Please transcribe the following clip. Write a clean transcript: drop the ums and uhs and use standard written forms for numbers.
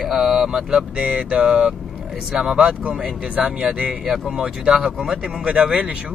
مطلب دی د اسلام آباد کوم انتظامیه دی یا کوم موجوده حکومت دی، مونږ دا ویلی شو.